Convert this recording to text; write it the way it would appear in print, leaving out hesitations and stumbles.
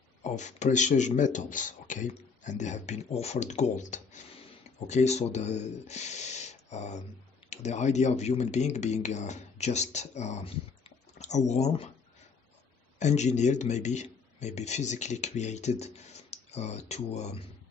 Of precious metals, okay, and they have been offered gold. Okay, so the idea of human being being just a worm, engineered, maybe physically created to